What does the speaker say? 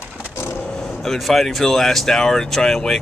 I've been fighting for the last hour to try and wake